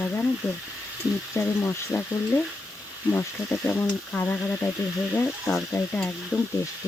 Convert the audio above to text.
জানো তো, মিক্সচারে মশলা করলে মশলাটা কেমন কাদা কাদা টাইপের হয়ে যায়, তরকারিটা একদম টেস্টি।